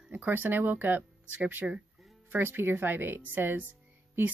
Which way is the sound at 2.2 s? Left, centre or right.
Right.